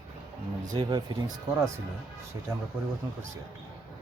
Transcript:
যেভাবে ফিটিংস করা ছিল সেটা আমরা পরিবর্তন করছি আর কি।